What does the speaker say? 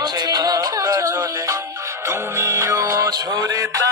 চেনা কাজলে তুমিও ঝরে।